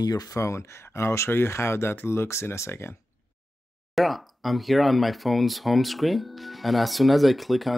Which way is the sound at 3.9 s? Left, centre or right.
Centre.